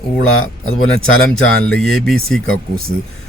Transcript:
ഊള, അതുപോലെ ചലം channel, ABC കക്കൂസ്.